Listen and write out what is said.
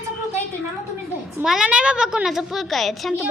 पुळका येतोय ना, मग तुम्हीच धुवायचं. मला नाही बाबा कोणाचं पुळका आहे, शांत.